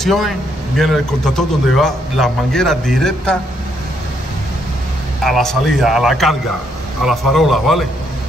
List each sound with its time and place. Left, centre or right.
0.0 s speech: centre
5.2 s speech: centre